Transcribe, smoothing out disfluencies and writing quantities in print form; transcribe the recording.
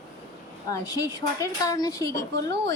সেই শর্টের কারণে সে কী করলো?